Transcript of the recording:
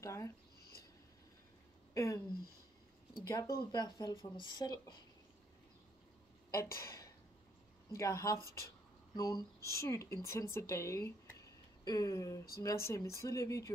Dig. Jeg ved i hvert fald for mig selv, at jeg har haft nogle sygt intense dage, som jeg også sagde i min tidligere video.